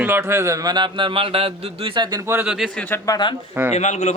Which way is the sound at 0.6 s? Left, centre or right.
Right.